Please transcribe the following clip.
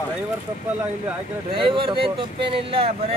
Driver ತಪ್ಪಲ್ಲ, ಇಲ್ಲಿ ಹಾಕಿರೋ ಡ್ರೈವರ್ ತಪ್ಪೇನಿಲ್ಲ. ಬರೇ.